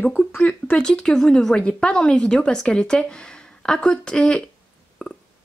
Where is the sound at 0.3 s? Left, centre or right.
Left.